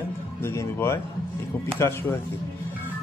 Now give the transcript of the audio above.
Do Game Boy e com o Pikachu aqui.